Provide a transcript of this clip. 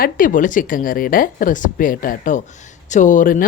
അടിപൊളി ചിക്കൻ കറിയുടെ റെസിപ്പി ആയിട്ടാട്ടോ. ചോറിനോ.